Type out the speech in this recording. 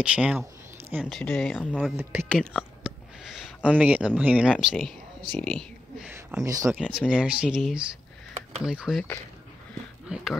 Channel, and today I'm going to be picking up, I'm going to be getting the Bohemian Rhapsody CD. I'm just looking at some of their CDs really quick, like.